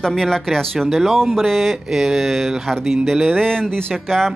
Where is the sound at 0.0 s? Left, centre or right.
Centre.